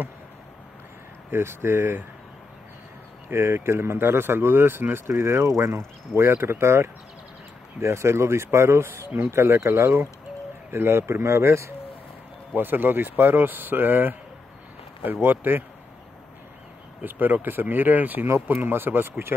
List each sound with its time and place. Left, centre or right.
1.3 s speech: right
3.3 s speech: right
12.5 s speech: right
15.2 s speech: right
17.0 s speech: right
18.2 s speech: right
18.6 s speech: right